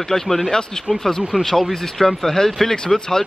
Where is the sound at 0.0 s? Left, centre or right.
Centre.